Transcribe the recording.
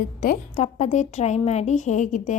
ತಪ್ಪದೇ ಟ್ರೈ ಮಾಡಿ ಹೇಗಿದೆ.